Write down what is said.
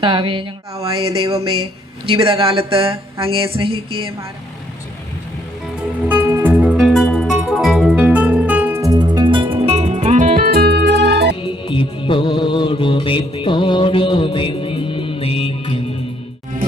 കർത്താവേ, ഞങ്ങൾ കർത്താവായ ദൈവമേ, ജീവിതകാലത്ത് അങ്ങയെ സ്നേഹിക്കുകയും ഇപ്പോഴും എപ്പോഴും എന്നേക്കും.